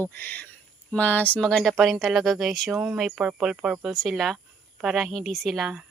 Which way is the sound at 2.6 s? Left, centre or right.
Centre.